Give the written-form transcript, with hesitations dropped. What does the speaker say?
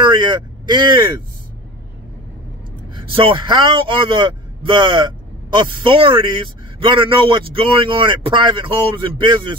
Area is. So how are the authorities going to know what's going on at private homes and businesses?